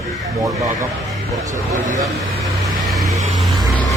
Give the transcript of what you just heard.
മോൾ ഭാഗം കുറച്ച് ഏരിയ.